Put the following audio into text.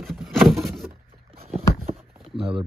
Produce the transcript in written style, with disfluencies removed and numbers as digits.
Another